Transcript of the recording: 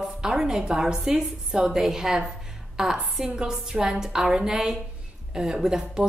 RNA viruses, so they have a single strand RNA with a